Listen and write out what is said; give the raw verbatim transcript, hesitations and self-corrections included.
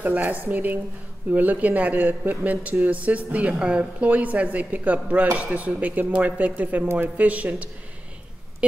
The last meeting, we were looking at equipment to assist the uh, employees as they pick up brush. This would make it more effective and more efficient.